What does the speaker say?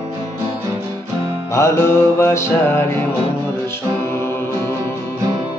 ভালোবাসার মরশুম।